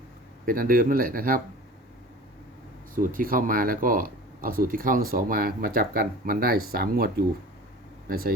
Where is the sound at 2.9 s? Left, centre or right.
Right.